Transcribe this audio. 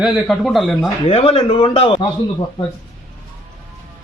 లేదు, కట్టుకుంటాను లేనా. ఏమోలే, నువ్వు ఉండవు. రాసుకుంది పో.